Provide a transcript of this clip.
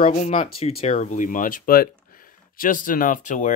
Trouble, not too terribly much, but just enough to where